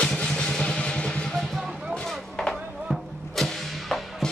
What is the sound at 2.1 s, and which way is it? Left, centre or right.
Vehicle, centre.